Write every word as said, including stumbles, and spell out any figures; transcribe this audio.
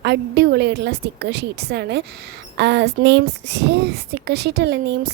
അടിപൊളിയായിട്ടുള്ള sticker ഷീറ്റ്സാണ്. Names sticker ഷീറ്റല്ല, name.